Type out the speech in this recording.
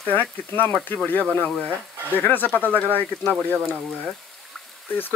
हैं कितना मट्ठी बढ़िया बना हुआ है, देखने से पता लग रहा है कितना बढ़िया बना हुआ है। तो इसको।